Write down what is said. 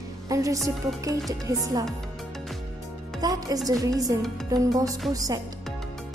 and reciprocated his love. That is the reason Don Bosco said,